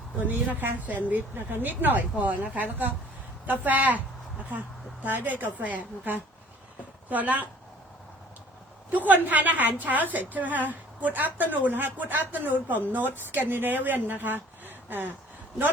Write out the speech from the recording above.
ตัวนี้นะคะแซนด์วิชนะคะ นิดหน่อยพอนะคะ แล้วก็กาแฟนะคะตบท้ายด้วยกาแฟนะคะ ส่วนละ ทุกคนทานอาหารเช้าเสร็จใช่ไหมคะ Good afternoon นะคะ Good afternoon from North Scandinavian นะคะNorth.